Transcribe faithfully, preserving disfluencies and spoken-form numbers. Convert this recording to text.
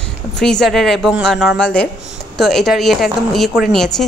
ফ্রিজারের এবং নর্মালদের। তো এটার ইয়েটা একদম ইয়ে করে নিয়েছি।